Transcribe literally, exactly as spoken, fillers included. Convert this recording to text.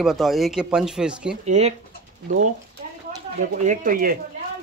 बताओ, एक ये पंच फेस की, एक दो, देखो एक तो ये।